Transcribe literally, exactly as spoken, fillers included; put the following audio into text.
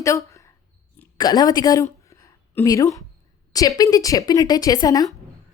కళావతి గారు, మీరు చెప్పింది చెప్పినట్టే చేశానా?